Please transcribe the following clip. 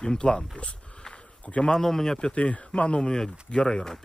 Implantus. Kokia mano nuomonė apie tai? Mano nuomonė gera yra.